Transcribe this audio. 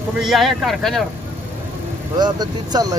तुम्ही या या कारखान्यावर. होय, आता तीच चाललाय.